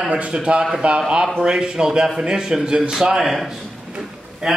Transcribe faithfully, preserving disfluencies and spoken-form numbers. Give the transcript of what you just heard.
Sandwich to talk about operational definitions in science.